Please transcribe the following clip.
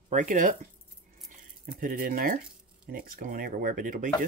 Break it up and put it in there. And it's going everywhere, but it'll be just